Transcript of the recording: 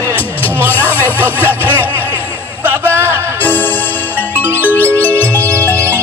मोरा में तो जाके बाबा।